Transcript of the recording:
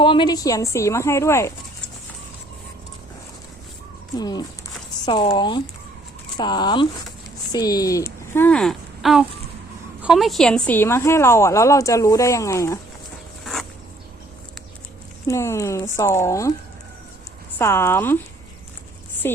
ราะว่าไม่ได้เขียนสีมาให้ด้วย สอง สาม สี่ห้าเอา เขาไม่เขียนสีมาให้เราอ่ะ แล้วเราจะรู้ได้ยังไงอ่ะ หนึ่งสอง สาม